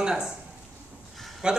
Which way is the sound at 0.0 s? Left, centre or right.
Centre.